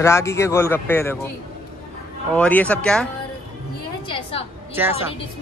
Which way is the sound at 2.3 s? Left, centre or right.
Centre.